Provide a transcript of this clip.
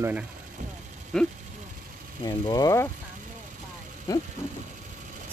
ໜ່ວຍນະ. ຫຶ? ແມ່ນບໍ່? 3 ໂລປາຍ. ຫຶ?